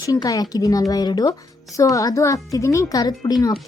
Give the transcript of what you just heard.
ಮೆಣಸಿನ್ಕಾಯಿ ಹಾಕಿದ್ದೀನಲ್ವ ಎರಡು, ಸೊ ಅದು ಹಾಕ್ತಿದ್ದೀನಿ. ಖಾರದ ಪುಡಿನೂ ಹಾಕ್ತಿದ್ದೀನಿ.